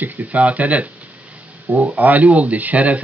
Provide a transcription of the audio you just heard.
Çıktı. Featelet. O ali oldu. Şeref.